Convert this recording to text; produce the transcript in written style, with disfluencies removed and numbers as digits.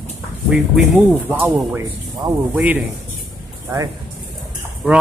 We move while we're waiting, right? We're